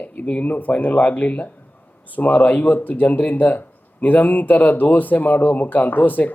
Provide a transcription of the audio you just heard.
ಇದು ಇನ್ನೂ ಫೈನಲ್ ಆಗಲಿಲ್ಲ. ಸುಮಾರು 50 ಜನರಿಂದ ನಿರಂತರ ದೋಸೆ ಮಾಡುವ ಮುಖಾಂತರ ದೋಸೆ.